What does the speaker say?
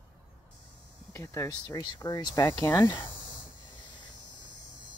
Get those three screws back in.